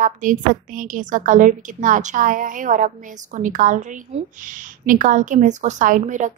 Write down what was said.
आप देख सकते हैं कि इसका कलर भी कितना अच्छा आया है। और अब मैं इसको निकाल रही हूँ। निकाल के मैं इसको साइड में रख।